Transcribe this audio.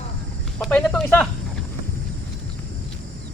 Patay na tong isa.